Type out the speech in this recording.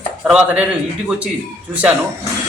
తర్వాత నేను ఇంటికి వచ్చి చూశాను.